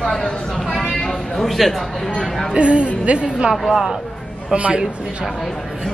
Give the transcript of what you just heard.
Who's that? This is my vlog for my YouTube channel.